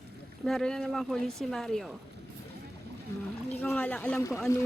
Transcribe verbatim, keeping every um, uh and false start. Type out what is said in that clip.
Meron na naman huli si Mario. Ah, hindi ko nga lang alam kung ano.